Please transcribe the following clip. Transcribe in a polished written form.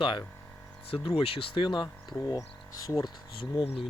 Вітаю! Це друга частина про сорт з умовною